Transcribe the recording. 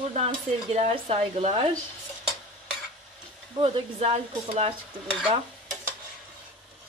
Buradan sevgiler, saygılar. Bu arada güzel kokular çıktı burada.